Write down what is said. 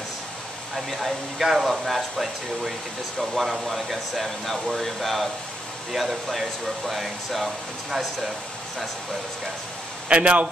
I mean, you gotta love match play too, where you can just go one-on-one against them and not worry about the other players who are playing. So it's nice to play those guys. And now,